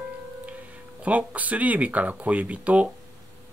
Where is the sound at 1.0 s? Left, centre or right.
Right.